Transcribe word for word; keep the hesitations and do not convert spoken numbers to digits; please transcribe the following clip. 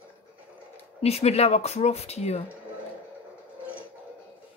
Nicht mit Lara Croft hier.